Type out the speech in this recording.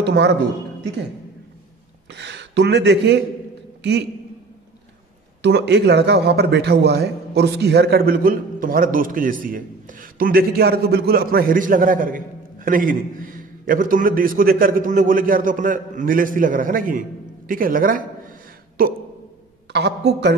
तुम्हारा दोस्त, ठीक है, तुमने देखे कि तुम एक लड़का वहां पर बैठा हुआ है और उसकी हेयर कट बिल्कुल तुम्हारे दोस्त के जैसी है। तुम देखे कि यार तो बिल्कुल अपना हेरिश लग रहा है करके, है ना कि नहीं? या फिर तुमने इसको देख करके तुमने बोले कि यार तो अपना नीलेश ही लग रहा है ना कि नहीं, ठीक है, लग रहा है। तो आपको।